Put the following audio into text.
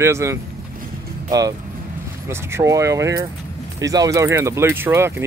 Visiting Mr. Troy over here. He's always over here in the blue truck, and